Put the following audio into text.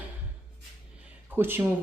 Хочемо.